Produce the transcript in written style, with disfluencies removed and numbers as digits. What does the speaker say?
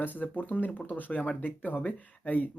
হয়েছে যে প্রথম দিন প্রথম শোই আমার দেখতে হবে এই।